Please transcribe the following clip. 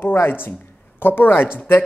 Copywriting. Copywriting,